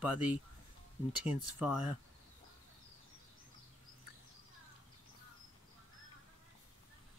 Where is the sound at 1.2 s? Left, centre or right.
Centre.